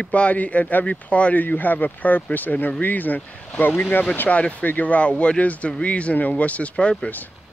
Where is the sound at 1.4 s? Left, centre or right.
Left.